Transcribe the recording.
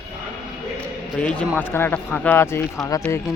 তো এই যে মাঝখানে একটা ফাঁকা আছে, এই ফাঁকা থেকে কিন্তু।